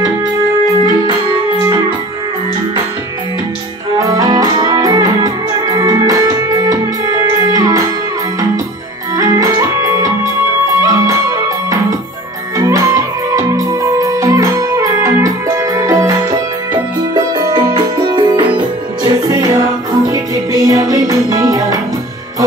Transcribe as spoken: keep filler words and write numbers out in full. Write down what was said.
जैसे आँखों की टिबिया में निंदिया।